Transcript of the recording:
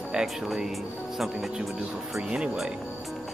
Actually something that you would do for free anyway.